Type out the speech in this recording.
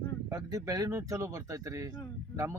ಅಗ್ದಿ ಬೆಳೆನೂ ಚಲೋ ಬರ್ತೈತ್ರಿ. ನಮ್ಮ.